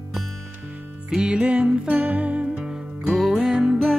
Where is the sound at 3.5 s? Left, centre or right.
Centre.